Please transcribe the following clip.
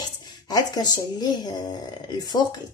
عاد كنشعل ليه الفوق.